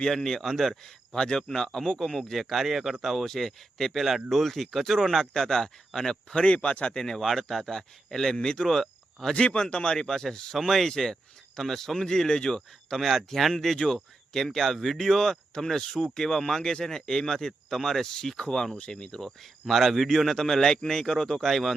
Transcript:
અભિયાનની અંદર ભાજપના અમુક અમુક જે કાર્યકર્તાઓ છે તે પેલા ડોલથી કચરો નાખતા હતા અને ફરી પાછા તેને વાળતા હતા. એટલે મિત્રો, હજી પણ તમારી પાસે સમય છે, તમે સમજી લેજો, તમે આ ધ્યાન દેજો, કેમ કે આ વિડીયો તમને શું કહેવા માંગે છે ને એમાંથી તમારે શીખવાનું છે. મિત્રો, મારા વિડીયોને તમે લાઈક નહીં કરો તો કાંઈ વાંધો.